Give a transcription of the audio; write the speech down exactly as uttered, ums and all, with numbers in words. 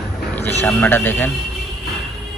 এই যে সামনেটা দেখেন।